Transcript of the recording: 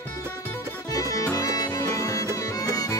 (no speech)